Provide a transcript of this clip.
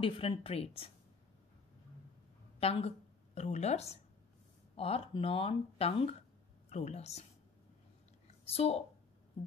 Different traits, tongue rollers or non-tongue rollers. So